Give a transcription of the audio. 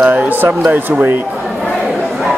Day, 7 days a week.